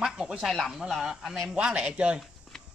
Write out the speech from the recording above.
Mắc một cái sai lầm đó là anh em quá lẹ chơi.